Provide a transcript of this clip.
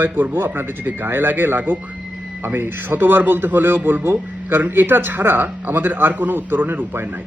করব, আপনাদের যদি গায়ে লাগে লাগুক, আমি শতবার বলতে হলেও বলবো, কারণ এটা ছাড়া আমাদের আর কোনো উত্তরণের উপায় নাই।